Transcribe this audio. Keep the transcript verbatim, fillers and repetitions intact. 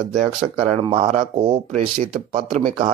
अध्यक्ष करण माहरा को प्रेषित पत्र में कहा।